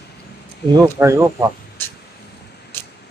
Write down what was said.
Yuqa, yuqa.